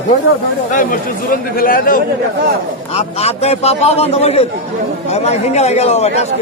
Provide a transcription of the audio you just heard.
আপনার পা বন্ধ। হিঙ্গা গেল।